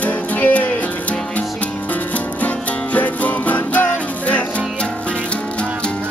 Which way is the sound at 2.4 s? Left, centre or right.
Left.